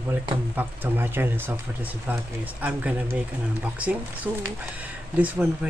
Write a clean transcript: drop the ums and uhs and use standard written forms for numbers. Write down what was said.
Welcome back to my channel. So for this vlog is I'm gonna make an unboxing. So this one right